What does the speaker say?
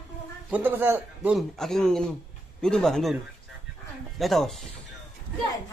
Punta ko sa doon, aking ano, doon ba, doon. Lighthouse.